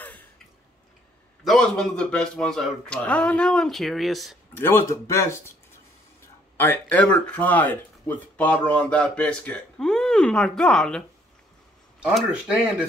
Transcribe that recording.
That was one of the best ones I ever tried. Oh, now I'm curious. That was the best I ever tried with butter on that biscuit. My God. Understand.